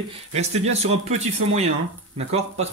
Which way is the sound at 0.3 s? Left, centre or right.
Centre.